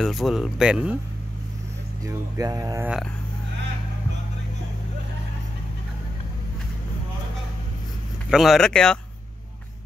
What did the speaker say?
Full band juga. Rong horeg ya.